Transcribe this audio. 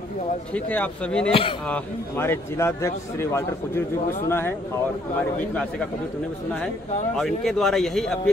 ठीक है, आप सभी ने हमारे जिला अध्यक्ष श्री वाल्टर कुजूर जी को भी सुना है और हमारे बीच में आशिका कुजूर ने भी सुना है और इनके द्वारा यही अपील।